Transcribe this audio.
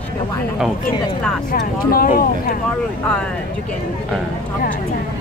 โอเค In the class tomorrow. Tomorrow, you can talk to me.